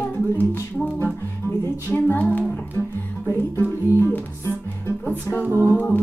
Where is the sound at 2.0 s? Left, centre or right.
Left.